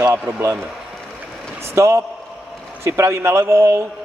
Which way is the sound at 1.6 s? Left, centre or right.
Right.